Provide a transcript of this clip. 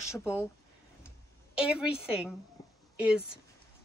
Washable. Everything is.